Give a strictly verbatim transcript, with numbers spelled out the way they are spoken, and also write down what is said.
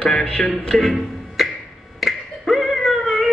Fashion.